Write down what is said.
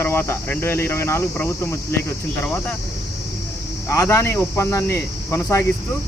తర్వాత 2024 ప్రభుత్వం లేకి వచ్చిన తర్వాత ఆదాని ఒప్పందాన్ని కొనసాగిస్తూ.